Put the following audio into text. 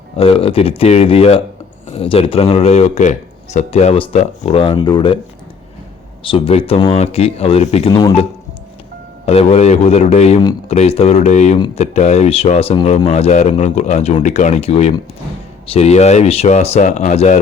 അത് തിരുത്തിയെഴുതിയ ചരിത്രങ്ങളുടെയൊക്കെ സത്യാവസ്ഥ ഖുർആനിലൂടെ സുവ്യക്തമാക്കി അവതരിപ്പിക്കുന്നുമുണ്ട്. അതേപോലെ യഹൂദരുടെയും ക്രൈസ്തവരുടെയും തെറ്റായ വിശ്വാസങ്ങളും ആചാരങ്ങളും ഖുർആൻ ചൂണ്ടിക്കാണിക്കുകയും ശരിയായ വിശ്വാസ ആചാര.